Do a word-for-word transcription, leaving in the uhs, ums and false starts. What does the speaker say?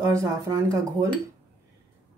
और ज़ाफ़रान का घोल।